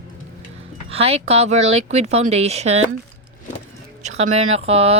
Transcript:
High Cover Liquid Foundation. Tsaka meron ako.